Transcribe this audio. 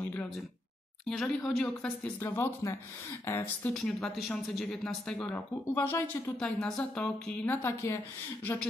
Moi drodzy. Jeżeli chodzi o kwestie zdrowotne w styczniu 2019 roku, uważajcie tutaj na zatoki, na takie rzeczy.